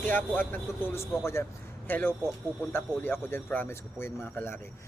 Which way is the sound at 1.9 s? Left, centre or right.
Left.